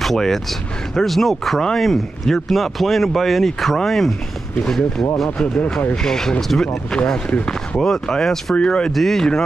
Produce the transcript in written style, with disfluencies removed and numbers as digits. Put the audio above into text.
Plates. There's no crime. You're not playing by any crime. It's against the law not to identify yourself when a police officer asks you. Well, I asked for your ID. You're not.